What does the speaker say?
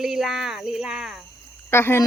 ลีลาลีลา ก็ให้